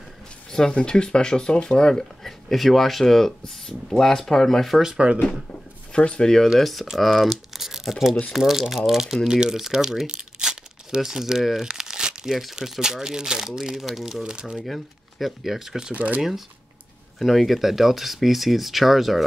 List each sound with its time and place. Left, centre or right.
0.5 s speech: centre
4.8 s speech: right
5.9 s speech: left
6.2 s speech: centre
12.3 s speech: centre
14.2 s speech: centre
14.6 s speech: centre
15.9 s speech: right
16.2 s speech: centre